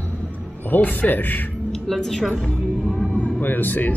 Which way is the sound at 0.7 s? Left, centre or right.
Left.